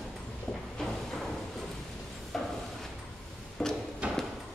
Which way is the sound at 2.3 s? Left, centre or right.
Centre.